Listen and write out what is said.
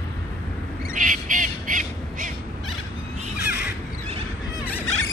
(no speech)